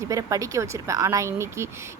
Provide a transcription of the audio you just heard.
பேரை படிக்க வச்சுருப்பேன். ஆனால் இன்றைக்கி